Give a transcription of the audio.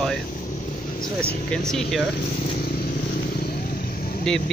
So as you can see here, they